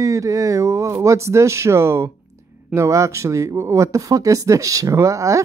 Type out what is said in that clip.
Hey, what's this show? No, actually, what the fuck is this show? I